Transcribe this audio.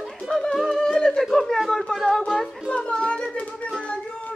Mamá, le tengo miedo al paraguas. Mamá, le tengo miedo a la lluvia.